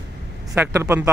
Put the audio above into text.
Sector 45।